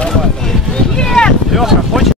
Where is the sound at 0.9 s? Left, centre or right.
Centre.